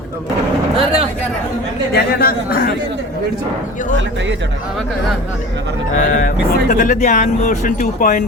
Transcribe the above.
മൊത്തത്തില് ധ്യാൻ വേർഷൻ 2.